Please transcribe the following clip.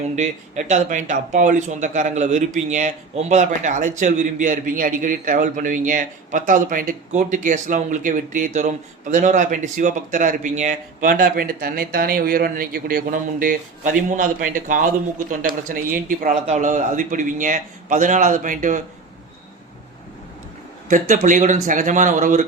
உண்டு. எட்டாவது பாயிண்ட், அப்பா வழி சொந்தக்காரங்களை வெறுப்பீங்க. ஒன்பதாவது பாயிண்ட், அலைச்சல் விரும்பியாக இருப்பீங்க, அடிக்கடி ட்ராவல் பண்ணுவீங்க. 10வது பாயிண்ட், கோர்ட்டு கேஸ்லாம் உங்களுக்கு வெற்றியை தரும். 11வது பாயிண்ட், சிவபக்தராக இருப்பீங்க. 12வது பாயிண்ட், தன்னைத்தானே உயர்வாக நினைக்கக்கூடிய குணம் உண்டு. 13வது பாயிண்ட், காது மூக்கு தொண்டை பிரச்சனை, ENT ப்ராப்ளத்தால் அதிப்படுவீங்க. 14வது பாயிண்ட், பெத்த பிள்ளைகளுடன் சகஜமான உறவு.